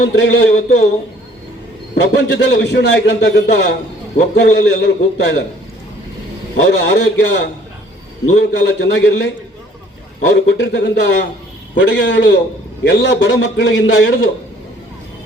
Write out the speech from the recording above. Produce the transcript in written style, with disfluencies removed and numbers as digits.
ಮುಖ್ಯಮಂತ್ರಿಗಳು ಇವತ್ತು ಪ್ರಪಂಚದಲ್ಲಿ ವಿಶ್ವನಾಯಕ ಅಂತಕ್ಕಂಥ ಒಕ್ಕರಳಲ್ಲಿ ಎಲ್ಲರೂ ಕೂಗ್ತಾ ಇದ್ದಾರೆ. ಅವರ ಆರೋಗ್ಯ ನೂರು ಕಾಲ ಚೆನ್ನಾಗಿರಲಿ. ಅವರು ಕೊಟ್ಟಿರ್ತಕ್ಕಂಥ ಕೊಡುಗೆಗಳು ಎಲ್ಲ ಬಡ ಮಕ್ಕಳಿಗಿಂದ ಹಿಡಿದು.